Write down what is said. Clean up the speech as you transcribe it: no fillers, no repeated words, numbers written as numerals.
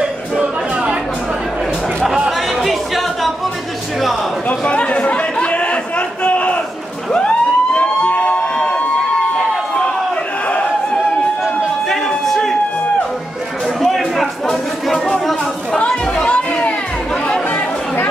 Zajebiście, Adam, powiedz jeszcze raz! Dokładnie! Jedziesz, Artur! 0-3! Moje miasto! Moje miasto!